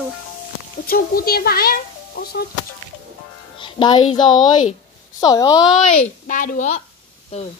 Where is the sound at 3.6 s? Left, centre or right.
Centre.